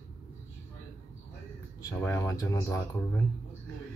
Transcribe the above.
সবাই আমার জন্য দোয়া করবেন।